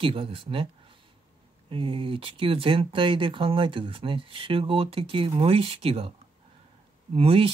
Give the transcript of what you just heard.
がですね、地球全体で考えてですね、集合的無意識が無意